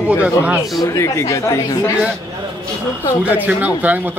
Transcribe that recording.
हाँ, सूर्य की गति। सूर्य 6 महीना उत्तरायण में होता।